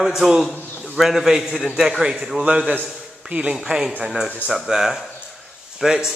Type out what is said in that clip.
It's all renovated and decorated, although there's peeling paint I notice up there. But